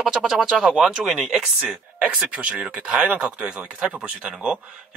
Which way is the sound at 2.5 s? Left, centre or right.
Centre.